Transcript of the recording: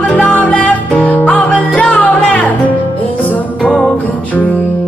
The love left, all the love left in some poor country.